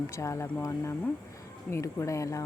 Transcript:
చాలా బాగున్నాము. మీరు కూడా ఎలా